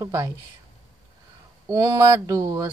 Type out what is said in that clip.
Baixo. Uma, duas.